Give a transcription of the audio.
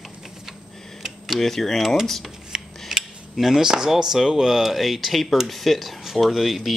With your Allens. And then this is also a tapered fit for the